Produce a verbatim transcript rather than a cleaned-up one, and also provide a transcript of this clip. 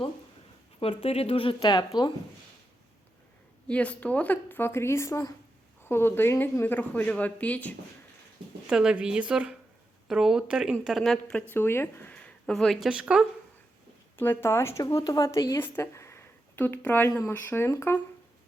В квартирі дуже тепло. Є столик, два крісла, холодильник, мікрохвильова піч, телевізор, роутер, інтернет працює, витяжка, плита, щоб готувати їсти. Тут пральна машинка.